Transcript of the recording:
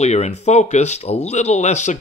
Clear and focused, a little less